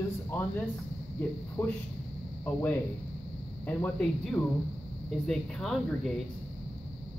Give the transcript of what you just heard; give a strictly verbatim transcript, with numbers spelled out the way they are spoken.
On this get pushed away. And what they do is they congregate.